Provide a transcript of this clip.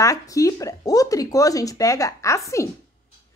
Aqui, o tricô a gente pega assim.